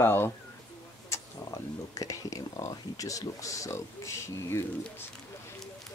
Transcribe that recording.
Well. Oh, look at him. Oh, he just looks so cute.